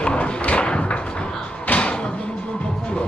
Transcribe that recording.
Ja w domu byłem po pół.